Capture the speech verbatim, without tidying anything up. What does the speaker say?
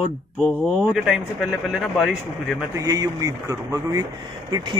बहुत के टाइम से पहले पहले ना बारिश रुक जाए, मैं तो यही उम्मीद करूंगा, क्योंकि फिर ठीक।